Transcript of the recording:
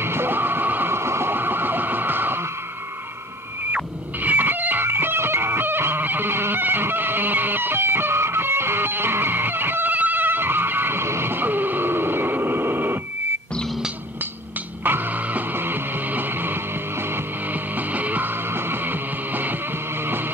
(no speech)